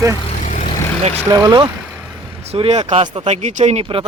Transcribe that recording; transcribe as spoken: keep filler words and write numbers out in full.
Next level సూర్య, కాస్త తగ్గించాయి నీ ప్రతాపం.